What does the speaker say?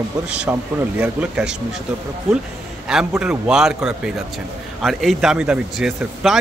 উপর সম্পূর্ণ লেয়ারগুলো কাশ্মীরি সুতোর উপর ফুল এমব্রয়ডারি ওয়ার্ক করা পেয়ে যাচ্ছেন। আর এই দামি দামি ড্রেসের প্রাইস।